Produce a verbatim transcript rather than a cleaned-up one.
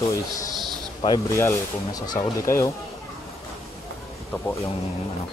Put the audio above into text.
Ito is five riyal kung nasa Saudi kayo. Ito po yung ano.